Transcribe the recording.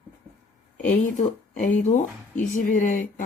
A도 20일에.